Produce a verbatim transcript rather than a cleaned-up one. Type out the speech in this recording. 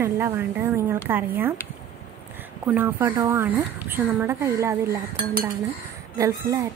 അല്ല വേണ്ടത്, നിങ്ങൾക്കറിയാം, കുനാഫ ഡോ ആണ്. പക്ഷെ നമ്മുടെ കയ്യിൽ അതില്ലാത്തതുകൊണ്ടാണ്. ഗൾഫിലെ.